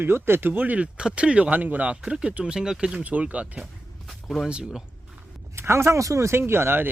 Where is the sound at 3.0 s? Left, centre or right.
Right.